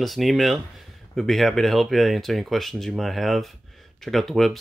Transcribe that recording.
Us an email. We'd be happy to help you, answer any questions you might have. Check out the website.